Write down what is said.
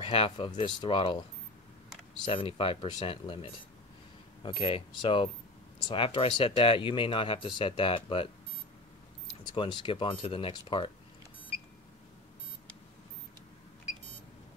Half of this throttle, 75% limit. Okay, so after I set that, you may not have to set that, but let's go ahead and skip on to the next part.